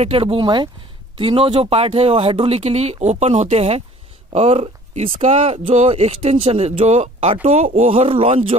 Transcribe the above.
Boom है, तीनों जो पार्ट है वो हाइड्रोलिकली ओपन होते हैं और इसका जो एक्सटेंशन, जो auto over launch जो।